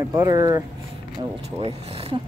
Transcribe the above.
My butter, my little toy.